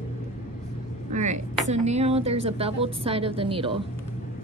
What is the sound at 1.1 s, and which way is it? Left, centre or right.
Speech, right.